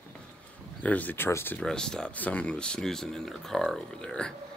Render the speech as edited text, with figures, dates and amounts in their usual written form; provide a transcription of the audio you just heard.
There's the trusted rest stop. Someone was snoozing in their car over there.